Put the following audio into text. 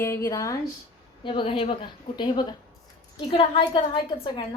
विरांश, हे बघा, हे बघा, कुठे, हे बघा इकडं. हाय कर, हाय कर सगळ्यांना.